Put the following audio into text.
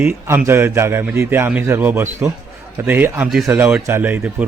ही आमचा जागा आहे, म्हणजे इथे आम्ही सर्व बसतो. आता हे आमची सजावट चालू आहे इथे पूर्ण.